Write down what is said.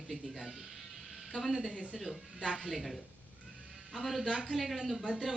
ಪ್ರೀತಿಗಾಗಿ. ಕವನದ ಹೆಸರು ದಾಖಲೆಗಳು. ಅವರು ದಾಖಲೆಗಳನ್ನು ಭದ್ರ.